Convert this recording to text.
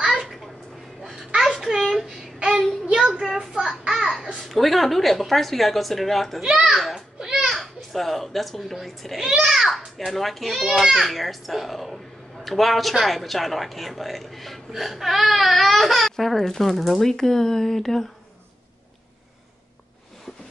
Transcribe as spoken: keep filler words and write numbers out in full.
Ice cream and yogurt for us. We're gonna do that, but first we gotta go to the doctor's. No! Yeah. No! So that's what we're doing today. No! Y'all know I can't vlog in there, so well, I'll try, but y'all know I can't, but yeah. Trevor is doing really good.